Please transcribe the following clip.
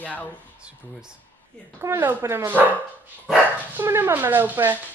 Jou. Supergoed. Kom maar lopen naar mama. Kom maar naar mama lopen.